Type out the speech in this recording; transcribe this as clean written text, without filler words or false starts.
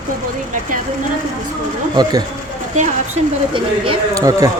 ಹಾಕೋಬೋದು, ಇಲ್ಲ ಟ್ಯಾಬಿಂದ ತುಂಬಿಸ್ಬೋದು. ಮತ್ತೆ ಆಪ್ಷನ್ ಬರುತ್ತೆ ನಿಮಗೆ.